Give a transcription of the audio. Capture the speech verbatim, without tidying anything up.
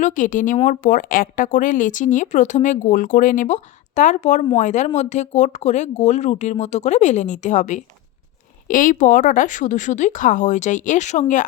কেটে নেওয়ার পর একটা করে লেচি নিয়ে প্রথমে গোল করে নেব, তারপর ময়দার মধ্যে কোট করে গোল রুটির মতো করে বেলে নিতে হবে। এই পরোটাটা শুধু শুধুই খাওয়া হয়ে যায়। এর সঙ্গে।